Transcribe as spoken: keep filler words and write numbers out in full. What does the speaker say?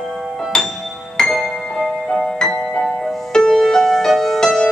(no speech)